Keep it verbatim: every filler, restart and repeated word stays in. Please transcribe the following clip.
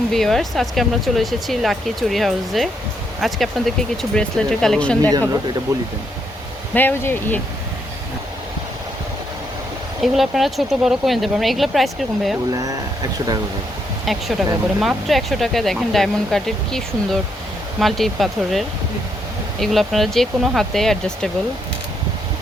Viewers, আজকে আমরা চলে এসেছি লাকি চুড়ি হাউসে। আজকে আপনাদেরকে কিছু ব্রেসলেটের কালেকশন দেখাবো। এটা বলি দেন। ভাইয়া, ওই যে ইয়ে, এগুলো আপনারা ছোট বড় করে নিতে পারবেন। এগুলো প্রাইস কিরকম ভাইয়া? এগুলা একশো টাকা করে। একশো টাকা করে, মাত্র একশো টাকায়। দেখেন ডায়মন্ড কাটের কি সুন্দর মাল্টি পাথরের। এগুলো আপনারা যে কোনো হাতে অ্যাডজাস্টেবল।